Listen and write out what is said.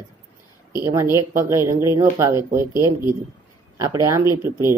એ કે મને એક પગળી રંગડી ન ફાવે. કોઈ કે એમ કીધું, આપણે આંબલી પીપળી.